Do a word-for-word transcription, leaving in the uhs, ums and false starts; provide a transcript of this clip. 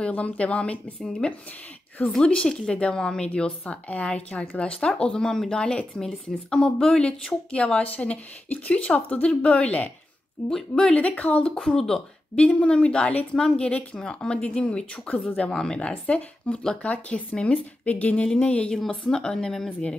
Koyalım, devam etmesin gibi. Hızlı bir şekilde devam ediyorsa eğer ki arkadaşlar, o zaman müdahale etmelisiniz. Ama böyle çok yavaş, hani iki üç haftadır böyle, bu böyle de kaldı, kurudu. Benim buna müdahale etmem gerekmiyor. Ama dediğim gibi çok hızlı devam ederse mutlaka kesmemiz ve geneline yayılmasını önlememiz gerekiyor.